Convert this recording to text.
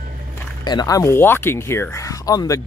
And I'm walking here on the